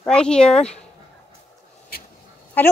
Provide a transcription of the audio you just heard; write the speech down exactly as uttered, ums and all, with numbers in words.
Right here. I don't